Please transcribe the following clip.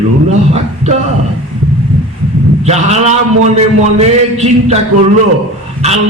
না হাক্কা, যাহারা মনে মনে চিন্তা করলো।